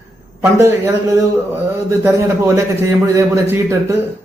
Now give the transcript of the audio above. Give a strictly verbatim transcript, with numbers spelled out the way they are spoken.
പണ്ട് ഏതെങ്കിലും ഒരു ഇത് തെരഞ്ഞെടുപ്പ് പോലെയൊക്കെ ചെയ്യുമ്പോൾ ഇതേപോലെ ചീട്ടിട്ട്.